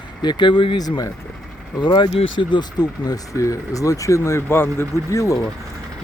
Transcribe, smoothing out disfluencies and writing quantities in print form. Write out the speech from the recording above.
Яке ви візьмете. В радіусі доступності злочинної банди Буділова.